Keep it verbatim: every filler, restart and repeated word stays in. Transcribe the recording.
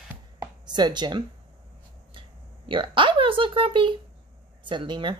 Said Jim. Your eyebrows look grumpy, said Lemur.